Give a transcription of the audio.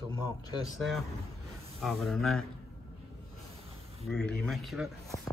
Little mark just there. Other than that, really immaculate.